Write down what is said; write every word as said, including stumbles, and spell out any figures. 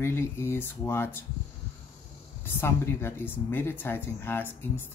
Really is what somebody that is meditating has instant.